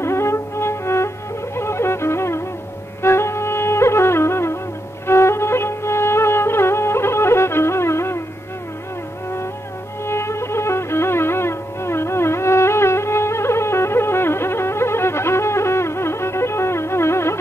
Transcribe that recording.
(no speech)